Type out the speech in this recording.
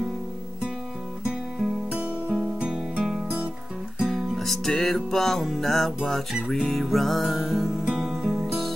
I stayed up all night watching reruns.